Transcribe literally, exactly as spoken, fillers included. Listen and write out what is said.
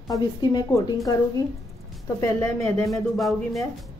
अब इसकी मैं कोटिंग करूँगी। तो पहले मैदे में डुबाऊँगी मैं।